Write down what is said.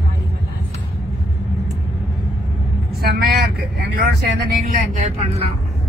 செம்மையா இருக்கு. எங்களோட சேர்ந்து நீங்களும் என்ஜாய் பண்ணலாம்.